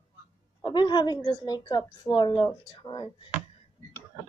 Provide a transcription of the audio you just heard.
I've been having this makeup for a long time.